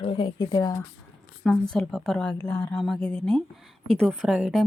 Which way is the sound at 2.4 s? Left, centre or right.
Left.